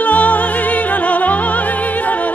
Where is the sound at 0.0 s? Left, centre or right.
Left.